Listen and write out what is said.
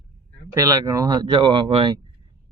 પેલા ગણવા જવા ભાઈ.